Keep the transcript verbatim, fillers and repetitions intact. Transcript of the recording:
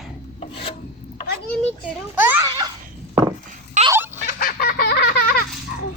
Поднимите руку.